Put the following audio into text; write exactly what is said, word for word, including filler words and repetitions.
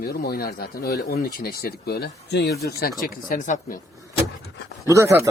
Oynar zaten. Öyle onun için eşledik böyle. Junior dur sen çekil, seni satmıyor. Bu da.